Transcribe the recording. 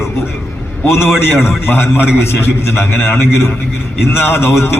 ഊന്നുവടിയാണ് മഹാന്മാർക്ക് വിശേഷിപ്പിച്ചിട്ടുണ്ട്. അങ്ങനെയാണെങ്കിലും ഇന്ന് ആ ദൗത്യം.